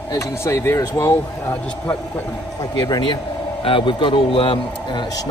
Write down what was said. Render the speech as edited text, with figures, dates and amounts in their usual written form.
As you can see there as well, just poke your head around here. We've got all